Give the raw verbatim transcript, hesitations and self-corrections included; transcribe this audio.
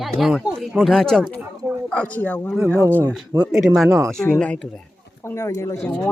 မဟုတ်ဒါကြောက် အောက်ချီရဝမ်း မဟုတ်ဘူးအဲ့ဒီမှာနော်ရွှေနဲ့အဲ့တူတယ် ဖုန်းထဲကိုရေးလို့ရှင်။